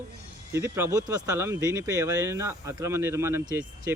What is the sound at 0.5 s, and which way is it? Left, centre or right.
Speech, centre.